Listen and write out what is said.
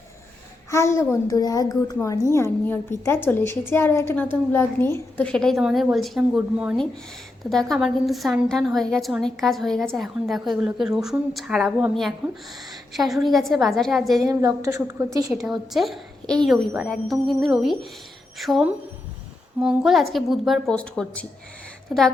Hello বন্ধুরা, good morning. আমি অর্পিতা, চলে এসেছি আরও একটা নতুন ব্লগ নিয়ে। তো সেটাই তোমাদের বলছিলাম, গুড মর্নিং। তো দেখো আমার কিন্তু স্নান টান হয়ে গেছে, অনেক কাজ হয়ে গেছে। এখন দেখো এগুলোকে রসুন ছাড়াবো আমি এখন। শাশুড়ি গেছে বাজারে, আর যেদিন ব্লগটা শ্যুট করছি সেটা হচ্ছে এই রবিবার, একদম কিন্তু রবি, সোম, মঙ্গল, আজকে বুধবার পোস্ট করছি। তো দেখো।